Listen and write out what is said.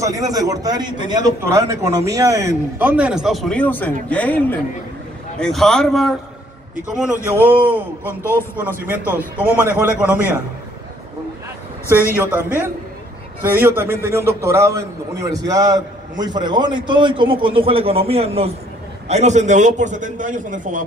Salinas de Gortari tenía doctorado en economía ¿en dónde? En Estados Unidos, en Yale, en Harvard. ¿Y cómo nos llevó con todos sus conocimientos? ¿Cómo manejó la economía? Zedillo también. Zedillo también tenía un doctorado en universidad muy fregona y todo. ¿Y cómo condujo la economía? Ahí nos endeudó por 70 años con el Fobaproa.